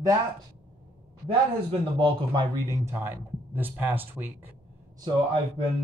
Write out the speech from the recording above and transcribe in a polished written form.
That has been the bulk of my reading time this past week. So I've been